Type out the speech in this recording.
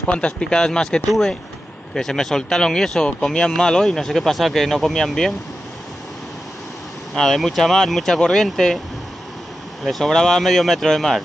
Cuantas picadas más que tuve, que se me soltaron y eso, comían mal hoy, no sé qué pasa, que no comían bien. Nada, hay mucha mar, mucha corriente, le sobraba medio metro de mar.